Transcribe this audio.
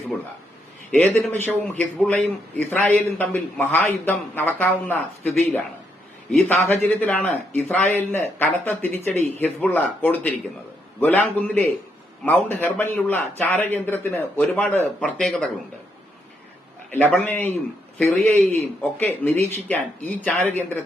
Hezbollah. ഏത് നിമിഷവും ഹിസ്ബുള്ളയും ഇസ്രായേലും തമ്മിൽ മഹായുദ്ധം നടക്കാവുന്ന സ്ഥിതിയിലാണ്. ഈ സാഹചര്യത്തിലാണ് ഇസ്രായേലിന് കനത്ത തിരിച്ചടി ഹിസ്ബുള്ള കൊടുത്തിരിക്കുന്നത്. ഗൊലാൻ കുന്നിലെ മൗണ്ട് ഹെർമനിലുള്ള ചാരകേന്ദ്രത്തിന് ഒരുപാട് പ്രത്യേകതകളുണ്ട്. ലബനനെയും സിറിയയെയും ഒക്കെ നിരീക്ഷിക്കാൻ ഈ ചാരകേന്ദ്രത്തിൽ